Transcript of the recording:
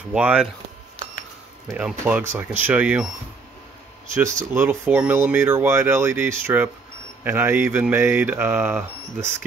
Wide. Let me unplug so I can show you. Just a little 4 millimeter wide LED strip, and I even made the